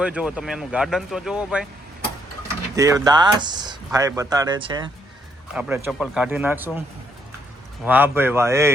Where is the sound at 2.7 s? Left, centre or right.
Centre.